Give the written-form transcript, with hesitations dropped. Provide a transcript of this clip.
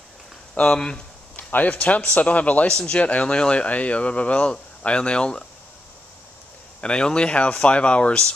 I have temps. I don't have a license yet. I only have 5 hours.